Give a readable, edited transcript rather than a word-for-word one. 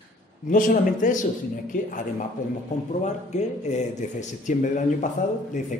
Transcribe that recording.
No solamente eso, sino es que además podemos comprobar que desde septiembre del año pasado, desde